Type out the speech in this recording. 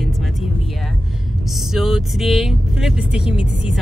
But here we are. So today, Philip is taking me to see